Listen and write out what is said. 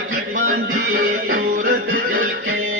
باندې توره د جلکۍ.